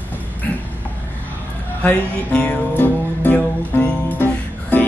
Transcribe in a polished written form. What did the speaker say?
Hãy yêu nhau đi. Khi.